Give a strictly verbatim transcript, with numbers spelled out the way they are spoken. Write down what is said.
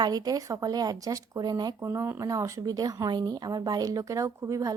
গাড়িতে সকলে অ্যাডজাস্ট করে নেয়, কোনো মানে অসুবিধে হয়নি। আমার বাড়ির লোকেরাও খুবই ভালো।